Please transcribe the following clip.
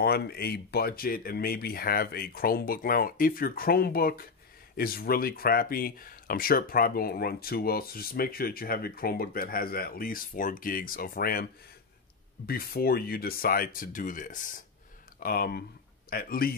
On a budget and maybe have a Chromebook. Now, if your Chromebook is really crappy, I'm sure it probably won't run too well. So just make sure that you have a Chromebook that has at least 4 gigs of RAM before you decide to do this. At least.